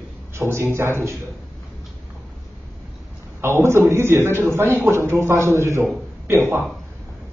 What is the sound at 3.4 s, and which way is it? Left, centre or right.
A man's voice, right.